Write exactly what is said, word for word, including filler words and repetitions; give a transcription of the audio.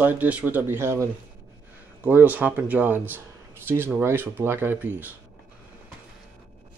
Side dish would I be having Goyle's Hoppin' Johns, seasoned rice with black eyed peas.